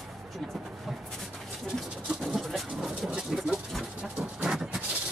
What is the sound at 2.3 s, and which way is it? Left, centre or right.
Vehicle, centre.